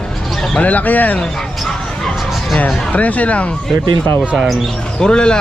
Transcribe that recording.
Malalaki yan. Yan, 13 lang. 13,000. Puro lalaki.